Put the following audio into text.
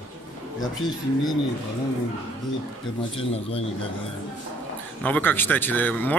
И общественное мнение, по-моему, было первоначальное название Гагарин. Но вы как считаете,